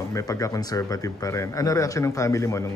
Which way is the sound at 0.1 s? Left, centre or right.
Centre.